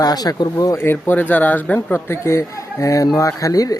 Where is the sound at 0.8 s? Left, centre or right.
Left.